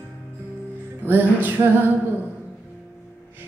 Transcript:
Well, trouble.